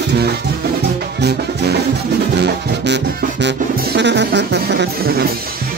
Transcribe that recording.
(no speech)